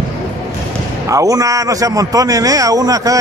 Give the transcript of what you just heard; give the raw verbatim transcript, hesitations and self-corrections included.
A una, no se amontonen, ¿eh? A una cada.